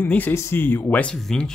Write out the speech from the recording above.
Nem sei se o S20